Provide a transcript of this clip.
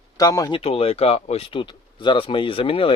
Та магнітола, яка ось тут, зараз ми її замінили.